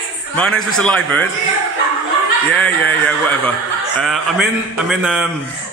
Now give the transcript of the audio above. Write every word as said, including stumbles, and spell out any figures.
My name's Mister Liburd. Yeah, yeah, yeah, whatever. Uh, I'm in, I'm in, um,